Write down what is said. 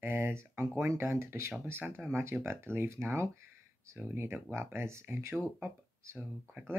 Is I'm going down to the shopping centre. I'm actually about to leave now, so I need to wrap this intro up so quickly.